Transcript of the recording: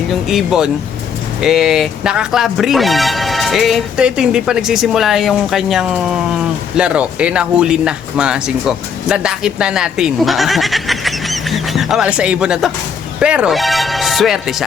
Yung ibon, eh, naka-club ring. Eh, ito hindi pa nagsisimula yung kanyang laro. Eh, nahuli na, mga singko. Nadakit na natin. Mga sa ibon na to. Pero, swerte siya.